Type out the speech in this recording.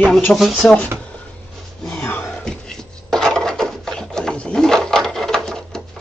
On the top of itself. Now, chuck these in.